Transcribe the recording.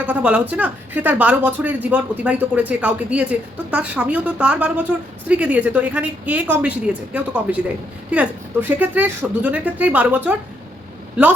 কথা বলা হচ্ছে না, সে তার 12 বছরের জীবন অতিবাহিত করেছে, কাউকে দিয়েছে, তো তার স্বামীও তো তার 12 বছর স্ত্রীকে দিয়েছে। তো এখানে কে কম বেশি দিয়েছে? কেউ তো কম বেশি দেয়নি, ঠিক আছে? তো সেক্ষেত্রে দুজনের ক্ষেত্রেই 12 বছর লস।